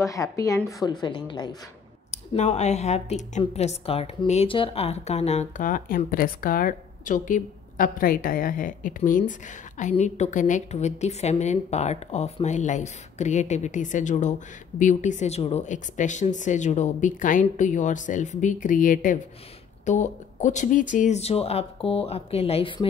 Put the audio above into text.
A happy and fulfilling life. Now I have the Empress card, major arcana का empress card जो कि upright आया है। It means I need to connect with the feminine part of my life. Creativity से जुड़ो, beauty से जुड़ो, expression से जुड़ो, be kind to yourself, be creative. तो कुछ भी चीज़ जो आपको आपके लाइफ में